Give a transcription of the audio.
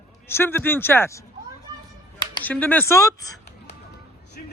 Şimdi Dinçer. Şimdi Mesut.